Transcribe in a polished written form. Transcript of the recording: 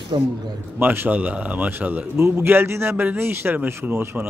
İstanbul'dayım. Maşallah maşallah. Bu geldiğinden beri ne işlerle meşgulün Osman?